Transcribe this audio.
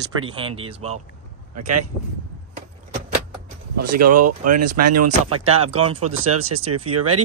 Is pretty handy as well. Okay. Obviously got all owner's manual and stuff like that. I've gone through the service history for you already.